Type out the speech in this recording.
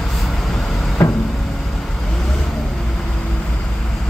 (no speech)